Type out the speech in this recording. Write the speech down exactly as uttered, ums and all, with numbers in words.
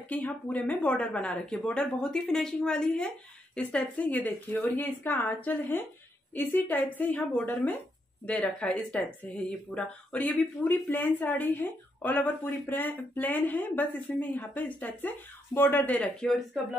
कि यहाँ पूरे में बॉर्डर बना रखी है, बॉर्डर बहुत ही फिनिशिंग वाली है इस टाइप से, ये देखिए। और ये इसका आंचल है, इसी टाइप से यहाँ बॉर्डर में दे रखा है, इस टाइप से है ये पूरा। और ये भी पूरी प्लेन साड़ी है, ऑल ओवर पूरी प्लेन है, बस इसमें यहाँ पे इस टाइप से बॉर्डर दे रखी है। और इसका ब्लाउज।